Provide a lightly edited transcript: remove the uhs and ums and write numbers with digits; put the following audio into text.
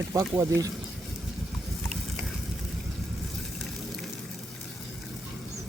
પાકવા દઈશું.